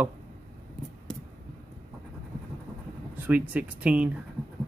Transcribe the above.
Sweet 16.